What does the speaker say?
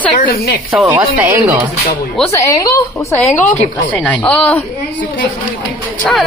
Third of Nick. So what's the angle? What's the angle? What's the angle? Keep, let's say 90. Nah,